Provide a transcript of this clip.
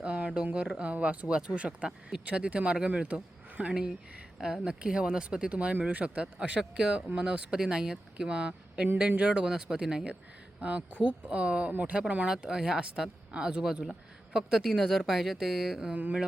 डोंगर वाचवू शकता. इच्छा तिथे मार्ग मिळतो आणि नक्की ह्या वनस्पती तुम्हाला मिळू शकतात. अशक्य वनस्पती नाही आहेत किंवा एंडेंजर्ड वनस्पती नाही आहेत. खूप मोठ्या प्रमाणात ह्या असतात आजूबाजूला. फक्त ती नजर पाहिजे ते मिळवण्यासाठी.